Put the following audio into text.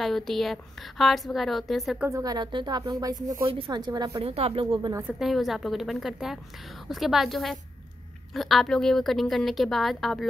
होती है, हार्ट्स वगैरह होते हैं, सर्कल्स वगैरह होते हैं। तो आप लोगों के पास इसमें कोई भी सांचे वाला पड़े हो तो आप लोग वो बना सकते हैं, वो आप लोगों को डिपेंड करता है। उसके बाद जो है आप लोग ये कटिंग करने के बाद आप।